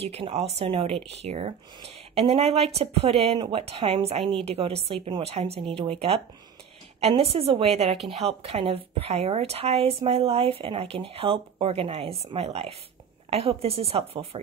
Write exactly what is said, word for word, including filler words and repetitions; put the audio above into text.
You can also note it here. And then I like to put in what times I need to go to sleep and what times I need to wake up. And this is a way that I can help kind of prioritize my life and I can help organize my life. I hope this is helpful for you.